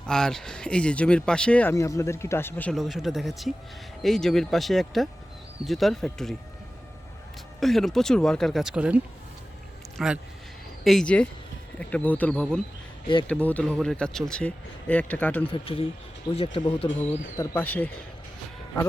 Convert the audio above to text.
আর এই যে জমির পাশে আমি আপনাদেরকে একটু আশেপাশের লোকেশনটা দেখাচ্ছি। এই জমির পাশে একটা জুতার ফ্যাক্টরি, এখানে প্রচুর ওয়ার্কার কাজ করেন। আর এই যে একটা বহুতল ভবন, এই একটা বহুতল ভবনের কাজ চলছে, এই একটা কার্টুন ফ্যাক্টরি, ওই যে একটা বহুতল ভবন, তার পাশে আরও।